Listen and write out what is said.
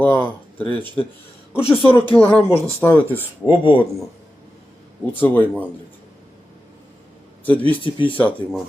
2, 3, 4. Коротше, 40 кг можна ставити свободно у цей манлік. Це 250-й манлік.